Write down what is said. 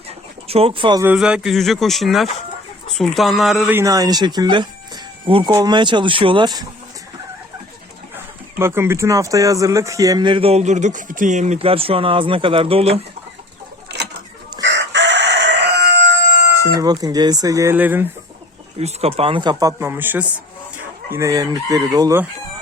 Çok fazla, özellikle cüce koşinler. Sultanlarda da yine aynı şekilde gurk olmaya çalışıyorlar. Bakın bütün haftaya hazırlık. Yemleri doldurduk. Bütün yemlikler şu an ağzına kadar dolu. Şimdi bakın GSG'lerin üst kapağını kapatmamışız. Yine yemlikleri dolu.